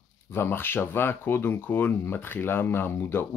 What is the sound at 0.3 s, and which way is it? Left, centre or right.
Speech, left.